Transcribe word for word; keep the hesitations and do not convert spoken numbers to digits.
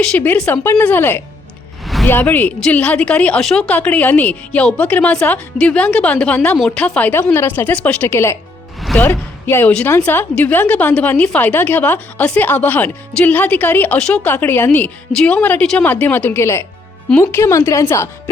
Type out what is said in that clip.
शिबिर संपन्न झालंय. यावेळी जिल्हाधिकारी अशोक काकडे यांनी या उपक्रमाचा दिव्यांग बांधवांना मोठा फायदा होणार असल्याचे स्पष्ट केलंय. तर या योजनांचा दिव्यांग बांधवांनी फायदा घ्यावा असे आवाहन जिल्हाधिकारी अशोक काकडे यांनी जिओ मराठीच्या माध्यमातून केलंय. मुख्यमंत्र्यांचा.